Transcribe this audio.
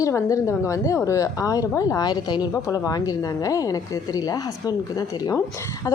வந்திருந்தவங்க வந்து ஒரு 1000 ரூபாய் இல்லை 1500 ரூபாய் போல் வாங்கியிருந்தாங்க. எனக்கு தெரியல, ஹஸ்பண்டுக்கு தான் தெரியும்.